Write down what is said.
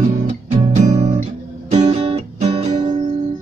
(no speech)